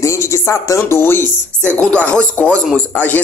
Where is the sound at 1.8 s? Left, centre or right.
Centre.